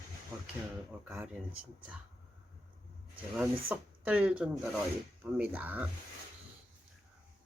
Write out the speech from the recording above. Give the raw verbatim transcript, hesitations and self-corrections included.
올겨울, 올가을에는 진짜 제 마음이 쏙 들 정도로 예쁩니다.